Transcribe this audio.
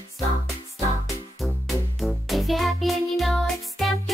Stomp, stomp. If you're happy and you know it, stamp.